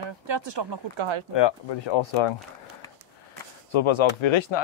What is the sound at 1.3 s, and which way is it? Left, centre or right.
Speech, left.